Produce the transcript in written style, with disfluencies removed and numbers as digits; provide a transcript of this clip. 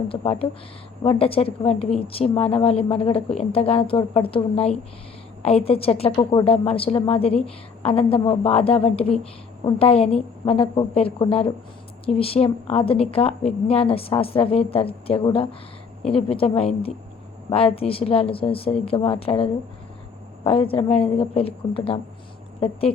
పాటు వంట చెరుకు వంటివి ఇచ్చి మానవాళి మనుగడకు ఎంతగానో తోడ్పడుతూ ఉన్నాయి. అయితే చెట్లకు కూడా మనుషుల మాదిరి ఆనందము, బాధ వంటివి ఉంటాయని మనకు పేర్కొన్నారు. ఈ విషయం ఆధునిక విజ్ఞాన శాస్త్రవేత్త రీత్యా కూడా నిరూపితమైంది. భారతీయులు సరిగ్గా మాట్లాడరు, పవిత్రమైనదిగా పేర్కొంటున్నాం. ప్రత్యేక.